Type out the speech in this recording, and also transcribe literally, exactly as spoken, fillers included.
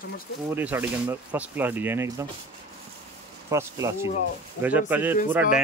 पूरी साड़ी के अंदर first class design है, एकदम फर्स्ट क्लास चीज़ है, गजब का जो पूरा।